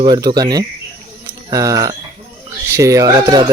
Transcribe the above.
দোকানে। সে রাতের।